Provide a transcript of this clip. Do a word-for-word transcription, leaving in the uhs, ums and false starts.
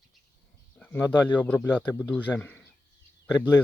Надалі обробляти буду вже приблизно.